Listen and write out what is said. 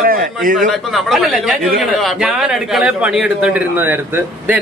അല്ലല്ല, ഞാൻ ചോദിക്കണത്, ഞാൻ അടുക്കളയെ പണിയെടുത്തോണ്ടിരുന്ന നേരത്ത്.